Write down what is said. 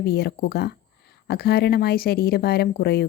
വിയർക്കുക, അകാരണമായി ശരീരഭാരം കുറയുക.